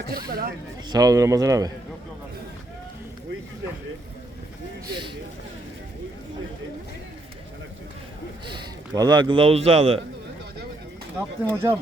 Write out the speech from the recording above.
Sağ ol Ramazan abi. Vallahi kılavuzda alı. Ne yaptın hocam?